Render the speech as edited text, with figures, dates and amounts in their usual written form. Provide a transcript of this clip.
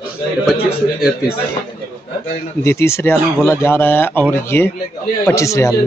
ये 25, ये 30। ये 30 रियाल में बोला जा रहा है और ये 25 रियाल में।